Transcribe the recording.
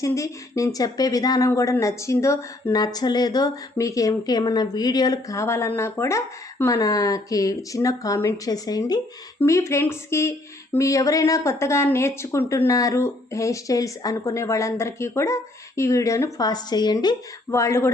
నేను చెప్పే విధానం కూడా నచ్చిందో నచ్చలేదో, మీకు ఇంకేమన్నా వీడియోలు కావాలన్నా కూడా మనకి చిన్న కామెంట్ చేసేయండి. మీ ఫ్రెండ్స్కి, మీ ఎవరైనా కొత్తగా నేర్చుకుంటున్నారు హెయిర్ స్టైల్స్ అనుకునే వాళ్ళందరికీ కూడా ఈ వీడియోను పాస్ చేయండి. వాళ్ళు కూడా.